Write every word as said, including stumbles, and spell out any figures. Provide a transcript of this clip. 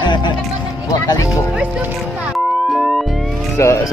Wa kaligo. So.